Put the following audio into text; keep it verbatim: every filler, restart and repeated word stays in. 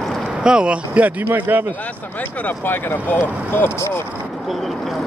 Oh well. Yeah, do you mind grabbing? The last time I caught a pike at a boat. Oh, oh. Put a little camera.